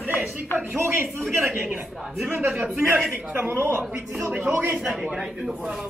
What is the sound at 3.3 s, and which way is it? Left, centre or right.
A man's voice, right.